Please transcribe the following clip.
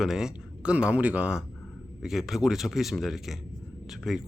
전에 끝 마무리가 이렇게 배골이 접혀 있습니다. 이렇게 접혀 있고.